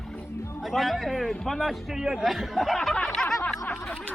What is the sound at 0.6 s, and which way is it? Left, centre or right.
Speech, centre.